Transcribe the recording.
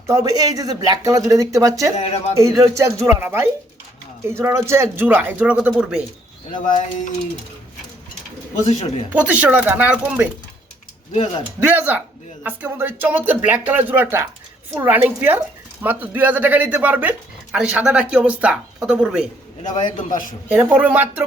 তবে এই যে যে ব্ল্যাক কালার দুটো দেখতে পাচ্ছেন, এটা মাদি। এইটা হচ্ছে এক জোড়া না ভাই? হ্যাঁ। এই জোড়াটা হচ্ছে এক জোড়া। এই জোড়া কত পড়বে? এটা ভাই 2500 টাকা। 2500 টাকা না আর কমবে? 2000। 2000। 2000। আজকে মতো এই চমৎকার ব্ল্যাক কালার জোড়াটা full running pair মাত্র 2000 টাকা নিতে পারবেন। আর এই সাদাটা কি অবস্থা, কত পড়বে? এটা ভাই একদম 500। এটা পড়বে মাত্র।